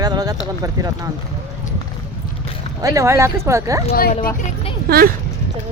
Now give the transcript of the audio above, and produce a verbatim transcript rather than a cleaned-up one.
ಜಾಗದೊಳಗೆ ತೊಗೊಂಡ್ ಬರ್ತೀರತ್ ನಾವು ಅಂತ. ಒಳ್ಳೆ ಹೊಳ್ಳಿ ಹಾಕಿಸ್ಕೊಳಕ. ಹಾಂ.